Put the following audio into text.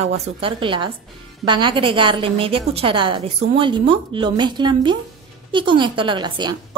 O azúcar glass. Van a agregarle media cucharada de zumo de limón, lo mezclan bien y con esto la glasean.